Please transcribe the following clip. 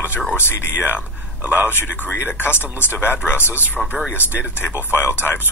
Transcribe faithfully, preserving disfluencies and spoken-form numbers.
Monitor, or C D M, allows you to create a custom list of addresses from various data table file types.